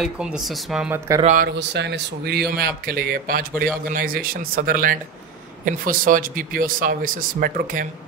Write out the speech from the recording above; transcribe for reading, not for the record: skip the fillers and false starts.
This is Mohammad Karrar Hussain. इस video में आपके लिए पांच बड़ी organisation Sutherland, Infosearch, BPO services, Metrochem,